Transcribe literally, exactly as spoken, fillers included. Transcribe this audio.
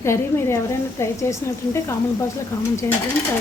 Curry మీరు ఎవరైనా try చేసినట్టుంటే comment బాక్స్లో కామెంట్ చేయండి ఫ్రెండ్స్.